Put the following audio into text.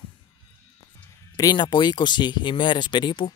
Πριν από 20 ημέρες περίπου.